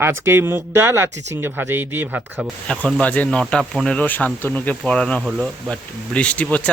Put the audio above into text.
আজকে এই মুগ ডাল আর চিচিঙ্গে ভাজা এই দিয়ে ভাত খাবো। এখন বাজে 9:15, শান্তনুকে পড়ানো হলো, বাট বৃষ্টি পড়ছে।